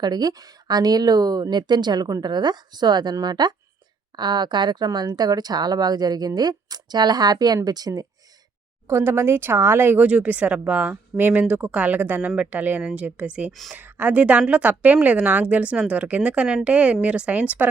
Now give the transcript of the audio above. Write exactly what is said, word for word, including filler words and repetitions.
కడిగి ఆ నీళ్ళు నెత్తిన చల్లుకుంటారు కదా, సో అదనమాట. ఆ కార్యక్రమం అంతా కూడా చాలా బాగా జరిగింది. చాలా హ్యాపీ అనిపించింది. కొంతమంది చాలా ఎగో చూపిస్తారబ్బా, మేమెందుకు కాళ్ళకి దండం పెట్టాలి అని చెప్పేసి. అది దాంట్లో తప్పేం లేదు నాకు తెలిసినంతవరకు. ఎందుకనంటే మీరు సైన్స్ పరంగా.